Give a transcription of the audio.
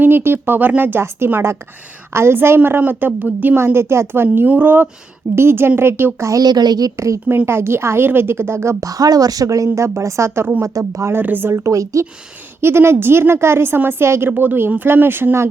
Immunity ಪವರ್ನ ಜಾಸ್ತಿ ಮಾಡಕ್ಕೆ, ಅಲ್ಝೈಮರ ಮತ್ತು ಬುದ್ಧಿಮಾಂದ್ಯತೆ ಅಥವಾ ನ್ಯೂರೋ ಡಿಜನ್ರೇಟಿವ್ ಕಾಯಿಲೆಗಳಿಗೆ ಟ್ರೀಟ್ಮೆಂಟ್ ಆಗಿ ಆಯುರ್ವೇದಿಕದಾಗ ಭಾಳ ವರ್ಷಗಳಿಂದ ಬಳಸಾತರು ಮತ್ತು ಭಾಳ ರಿಸಲ್ಟು ಐತಿ. ಇದನ್ನು ಜೀರ್ಣಕಾರಿ ಸಮಸ್ಯೆ ಆಗಿರ್ಬೋದು, ಇನ್ಫ್ಲಮೇಷನ್.